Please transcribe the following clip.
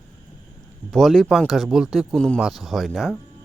বলি পাঙ্কাশ বলতে কোনো মাছ হয় না।